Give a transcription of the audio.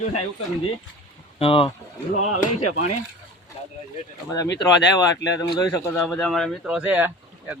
ઉપર સુધી. હા. લઈ છે પાણી. તો બધા મિત્રો આજે આવ્યા એટલે તમે જોઈ શકો છો, આ બધા અમારા મિત્રો છે. એક.